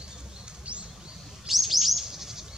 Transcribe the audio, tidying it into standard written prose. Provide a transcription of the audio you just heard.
(no speech)